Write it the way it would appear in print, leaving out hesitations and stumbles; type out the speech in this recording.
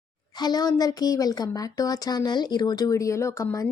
Hello అందరికీ, welcome back to our channel. ఈరోజు వీడియోలో ఒక మంచి